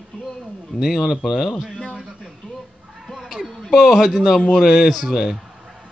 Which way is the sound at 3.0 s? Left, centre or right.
Centre.